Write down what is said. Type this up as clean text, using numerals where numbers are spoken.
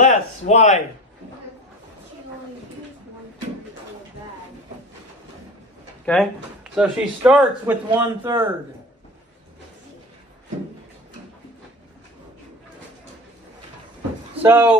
Less. Why? She only used 1/3 of the bag. Okay, so she starts with 1/3. So